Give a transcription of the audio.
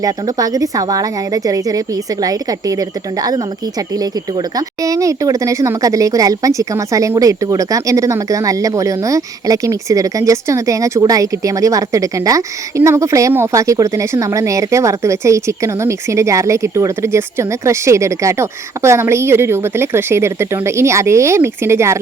ഇല്ലാത്തതുകൊണ്ട് പകുതി സവാള ഞാനിത് ചെറിയ ചെറിയ പീസുകളായിട്ട് കട്ട് ചെയ്തെടുത്തിട്ടുണ്ട്. അത് നമുക്ക് ഈ ചട്ടിയിലേക്ക് ഇട്ട് കൊടുക്കാം. തേങ്ങ ഇട്ട് കൊടുത്തതിന് ശേഷം നമുക്ക് അതിലേക്ക് ഒരു അല്പം ചിക്കൻ മസാലയും കൂടെ ഇട്ട് കൊടുക്കാം. എന്നിട്ട് നമുക്കിത് നല്ലപോലെ ഒന്ന് ഇളക്കി മിക്സ് ചെയ്തെടുക്കാം. ജസ്റ്റ് ഒന്ന് തേങ്ങ ചൂടായി കിട്ടിയാൽ മതി, വറുത്തെടുക്കണ്ട. ഇനി നമുക്ക് ഫ്ലെയിം ഓഫ് ആക്കി കൊടുത്തതിന് ശേഷം നമ്മൾ നേരത്തെ വറുത്ത് വെച്ച ഈ ചിക്കൻ ഒന്ന് മിക്സീന്റെ ജാറിലേക്ക് ഇട്ട് കൊടുത്തിട്ട് ജസ്റ്റ് ഒന്ന് ക്രഷ് ചെയ്തെടുക്കാം കേട്ടോ. അപ്പോൾ നമ്മൾ ഈ ഒരു രൂപത്തിൽ ക്രഷ് ചെയ്തെടുത്തിട്ടുണ്ട്. ഇനി അതേ മിക്സിന്റെ ജാറിൽ